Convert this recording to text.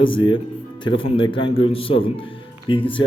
Yazıyı telefonun ekran görüntüsü alın. Bilgisayar.